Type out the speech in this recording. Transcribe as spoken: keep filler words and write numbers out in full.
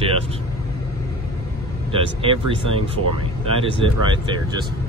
Shift does everything for me. That is it right there. Just